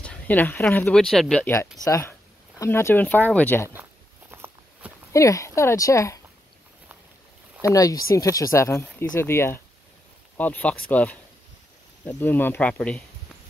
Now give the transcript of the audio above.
You know, I don't have the woodshed built yet, so I'm not doing firewood yet. Anyway, thought I'd share. I know you've seen pictures of them. These are the wild foxglove that bloom on property.